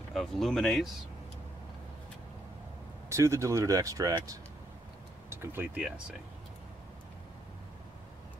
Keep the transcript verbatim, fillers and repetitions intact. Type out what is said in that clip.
Of Luminase to the diluted extract to complete the assay.